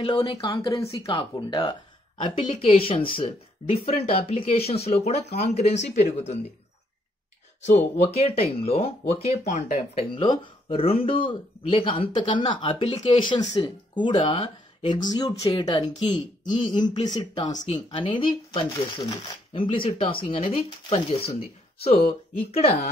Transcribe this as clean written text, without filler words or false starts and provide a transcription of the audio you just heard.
లోనే కాంకరెన్సీ కాకుండా applications, different అప్లికేషన్స్లో కూడా కాంకరెన్సీ పెరుగుతుంది. సో ఒకే టైంలో, ఒకే పాయింట్ ఆఫ్ టైంలో రెండు లేక అంతకన్నా అప్లికేషన్స్ కూడా ఎగ్జిక్యూట్ చేయడానికి ఈ ఇంప్లిసిట్ టాస్కింగ్ అనేది పనిచేస్తుంది. ఇంప్లిసిట్ టాస్కింగ్ అనేది పనిచేస్తుంది. సో ఇక్కడ